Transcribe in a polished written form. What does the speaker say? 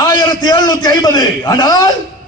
1750. ஆனால்